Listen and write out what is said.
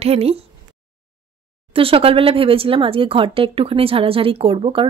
ওঠেনি। তো সকালবেলা ভেবেছিলাম আজকে ঘরটা একটুখানি ঝাড়াঝাড়ি করব, কারণ